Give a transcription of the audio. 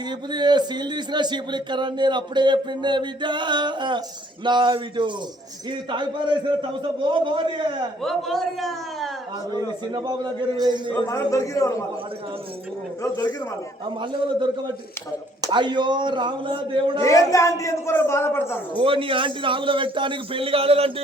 Seal తీసిన షీపులు ఇక్కరని నేను అప్పుడే చెప్పిండే బిడ్డ. నా విటు ఇది తాగిపారేసిన తమస బో బోని. ఇది చిన్న బాబు దగ్గర పోయింది. దొరికిరు. పాడుగాను. దొరికిరు మళ్ళీ. ఆ మళ్ళీ వాళ్ళు దొరకబట్టి అయ్యో రాములా దేవుడా. ఏంటంటే ఎందుకు బాధపడతాను? ఓ నీ ఆంటీ రాముల పెట్టడానికి పెళ్లి కాలేదంటే.